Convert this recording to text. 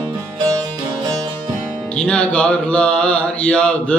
Yine karlar yağdı.